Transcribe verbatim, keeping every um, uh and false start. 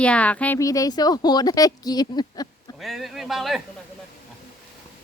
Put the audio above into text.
อยากให้พี่ได้โซ่ได้กิน โอเคนี่มาเลย